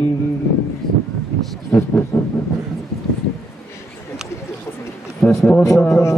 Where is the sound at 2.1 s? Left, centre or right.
Left.